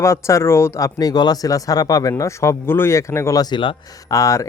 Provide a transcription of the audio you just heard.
বাচ্চার রোদ আপনি গলাশিলা ছাড়া পাবেন না, সবগুলোই এখানে গলাশিলা। আর